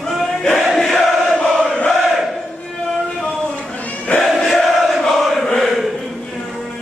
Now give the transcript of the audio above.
In the early morning rain. In the early morning rain. In the early morning rain.